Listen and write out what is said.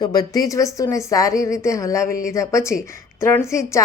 તો બધી જ વસ્તુને સારી રીતે હલાવી લીધા પછી 3થી 4.